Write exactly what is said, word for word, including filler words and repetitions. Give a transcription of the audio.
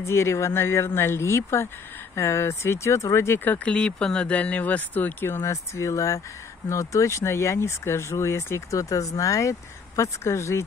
Дерево, наверное, липа. Цветет вроде как липа на Дальнем Востоке у нас цвела. Но точно я не скажу. Если кто-то знает, подскажите.